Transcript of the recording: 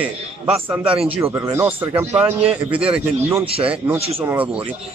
Basta andare in giro per le nostre campagne e vedere che non ci sono lavori.